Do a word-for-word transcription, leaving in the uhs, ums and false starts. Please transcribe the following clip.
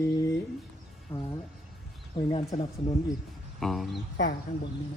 อ่า หน่วยงานสนับสนุนอีก อ๋อ ฝ้าข้างบนนี้นะ